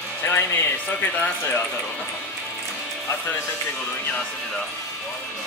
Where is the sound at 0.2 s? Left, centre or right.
Left.